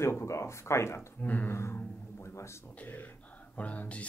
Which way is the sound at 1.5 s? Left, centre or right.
Left.